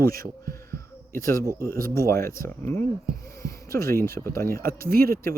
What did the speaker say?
І це збувається. Ну, це вже інше питання. А вірите ви?